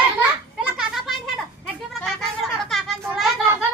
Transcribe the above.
પેલા કાકા પાસે હેડો. હેડજો પેલા કાકા, હેડો. પેલા કાકાને બોલાવો.